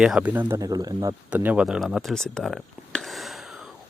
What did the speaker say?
ಅಭಿನಂದನೆಗಳು ಎನ್ನ ಧನ್ಯವಾದಗಳನ್ನು ತಿಳಿಸಿದ್ದಾರೆ.